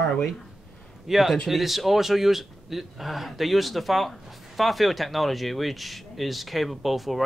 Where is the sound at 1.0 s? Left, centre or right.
Centre.